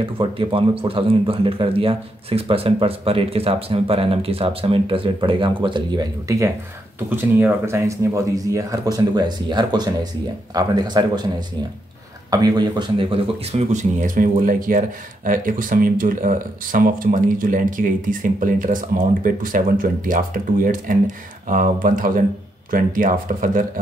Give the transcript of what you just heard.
240 upon में 4000 into 100 कर दिया, 6% पर रेट के हिसाब से हमें पर एनम के हिसाब से हमें इंटरेस्ट रेट पड़ेगा, हमको पता चल गई वैल्यू, ठीक है। तो कुछ नहीं है, रॉकेट साइंस नहीं है, बहुत ईजी है। हर क्वेश्चन देखो ऐसी है, हर क्वेश्चन ऐसी है, आपने देखा सारे क्वेश्चन ऐसी हैं। अब ये क्वेश्चन देखो, देखो इसमें भी कुछ नहीं है, इसमें भी बोल रहा है कि यार एक कुछ समय जो सम ऑफ जो मनी जो लैंड की गई थी simple interest amount पे 2720 after 2 years and 1020 after further।